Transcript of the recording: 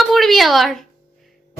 পরবি আবার।